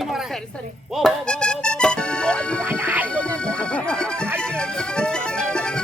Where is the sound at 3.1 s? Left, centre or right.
Centre.